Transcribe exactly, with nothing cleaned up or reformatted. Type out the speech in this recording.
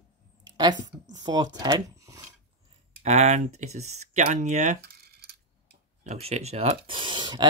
F four ten, and it's a Scania. Oh shit, shut up.